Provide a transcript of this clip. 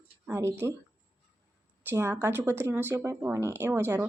આ રીતે જે આ કાજુ કતરીનો શેપ આપ્યો અને એવો જ આ.